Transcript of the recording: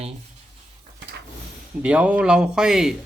เดี๋ยวเราค่อย